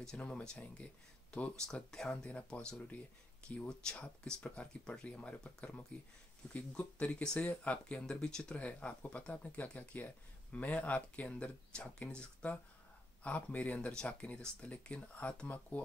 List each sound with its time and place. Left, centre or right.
0.0 s speech: centre